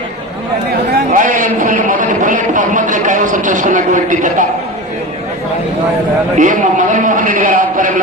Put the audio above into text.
Royal Enfield మొదటి bullet బహుమతిని కైవసం చేసుకున్నటువంటి జత ఏ మదన్మోహన్ రెడ్డి గారి ఆధ్వర్యంలో.